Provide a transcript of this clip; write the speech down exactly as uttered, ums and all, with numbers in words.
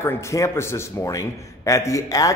Akron campus this morning at the